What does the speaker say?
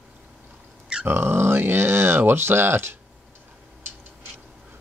Oh, yeah, what's that?